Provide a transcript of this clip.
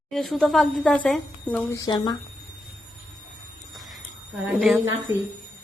সুতো ফাঁক দিতেছে নবীশের মা। আর আমি নাচি।